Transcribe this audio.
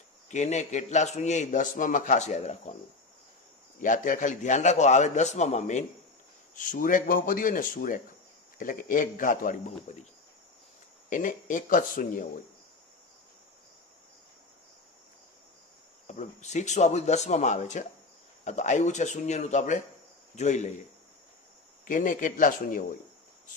કેને કેટલા શૂન્ય એ દસમામાં ખાસ યાદ રાખવાનું. યાદ ત્યારે ખાલી ધ્યાન રાખો, આવે દસમામાં મેઇન. સુરેખ બહુપદી હોય ને, સુરેખ એટલે કે એક ઘાતવાળી બહુપદી, એને એક જ શૂન્ય હોય. આપણે શીખશું આ બધું દસમામાં આવે છે. આ તો આવ્યું છે શૂન્યનું, તો આપણે જોઈ લઈએ કેને કેટલા શૂન્ય હોય.